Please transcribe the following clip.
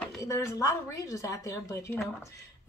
There's a lot of ridges out there, but you know,